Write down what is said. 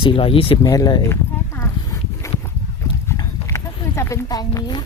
420 เมตรเลย ใช่ค่ะ ก็คือจะเป็นแปลงนี้นะ